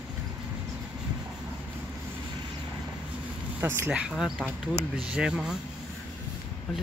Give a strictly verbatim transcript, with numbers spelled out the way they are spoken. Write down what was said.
تصليحات عطول بالجامعة.